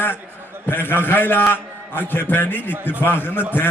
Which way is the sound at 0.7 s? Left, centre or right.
Left.